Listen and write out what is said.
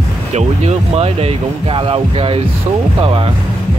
Chủ trước mới đi cũng karaoke suốt các bạn.